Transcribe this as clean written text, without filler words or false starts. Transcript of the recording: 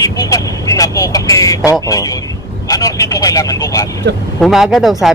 Bukas na po kasi Oo. Ngayon. Ano oras niyo po kailangan bukas? Umaga daw sabi.